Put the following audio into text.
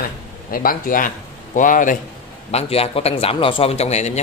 Đấy, bán chữ A có đây, bán chữ A có tăng giảm lò xo bên trong này anh em nhé.